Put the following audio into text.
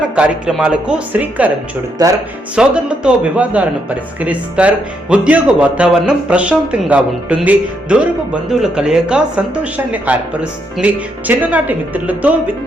కార్యక్రమాలకు శ్రీకారం చుడతారు. సోదరులతో వివాదాలను పరిష్కరిస్తారు. ఉద్యోగ వాతావరణం ప్రశాంతంగా ఉంటుంది. దూరపు బంధువుల కలయిక సంతోషాన్ని ఏర్పరుస్తుంది. చిన్ననాటి మిత్రులతో విందు